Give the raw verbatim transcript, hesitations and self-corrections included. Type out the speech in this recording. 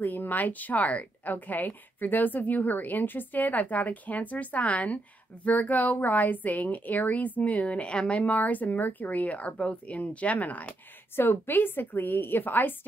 My chart, okay? For those of you who are interested, I've got a Cancer Sun, Virgo rising, Aries moon, and my Mars and Mercury are both in Gemini. So basically, if I